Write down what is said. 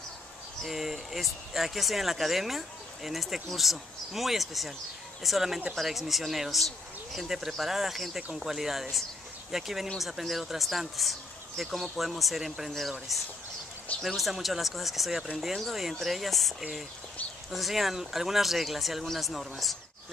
Aquí estoy en la academia, en este curso muy especial. Es solamente para exmisioneros, gente preparada, gente con cualidades. Y aquí venimos a aprender otras tantas de cómo podemos ser emprendedores. Me gustan mucho las cosas que estoy aprendiendo y entre ellas nos enseñan algunas reglas y algunas normas.